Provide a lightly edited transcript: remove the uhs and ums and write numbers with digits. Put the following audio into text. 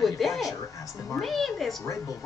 With that. Aston Martin. Man, that's Red Bull.